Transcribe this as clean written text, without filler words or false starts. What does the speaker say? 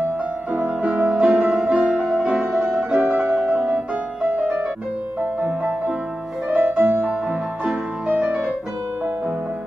(no speech)